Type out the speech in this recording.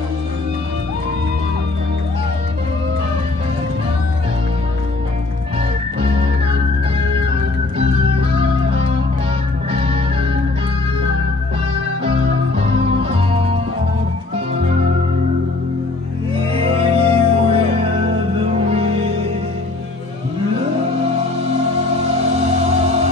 Anywhere the wind blows.